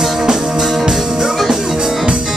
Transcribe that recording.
Number two.